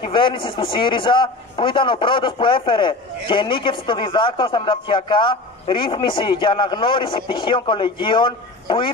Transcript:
Κυβέρνησης του ΣΥΡΙΖΑ, που ήταν ο πρώτος που έφερε γενίκευση των διδάκτρων στα μεταπτυχιακά, ρύθμιση για αναγνώριση πτυχίων κολεγίων, που